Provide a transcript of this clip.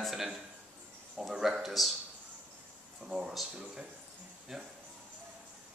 Lengthening of the rectus femoris. Feel okay? Yeah.